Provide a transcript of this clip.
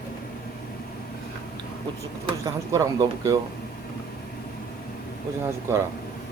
고추장 한 숟가락 한번 넣어볼게요. 고추장 한 숟가락.